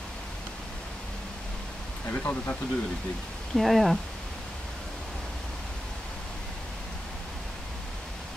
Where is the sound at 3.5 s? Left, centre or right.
Centre.